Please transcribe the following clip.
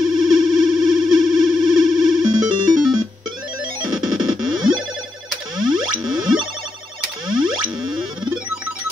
(no speech)